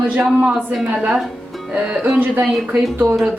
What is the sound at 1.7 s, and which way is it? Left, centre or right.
Speech, right.